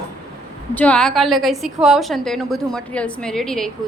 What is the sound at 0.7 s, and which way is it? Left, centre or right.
A woman's voice, centre.